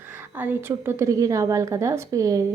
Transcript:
అది చుట్టూ తిరిగి రావాలి కదా.